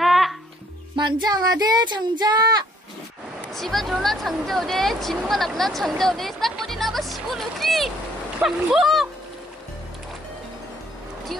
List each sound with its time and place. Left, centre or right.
0.0 s music: centre
0.9 s speech: right
3.5 s speech: centre